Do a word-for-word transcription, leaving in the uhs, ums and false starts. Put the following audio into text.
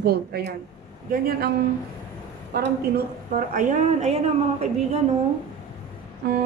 Gold. Ayan. Ganyan ang parang tinu... Par, ayan, ayan ang mga kaibigan, no.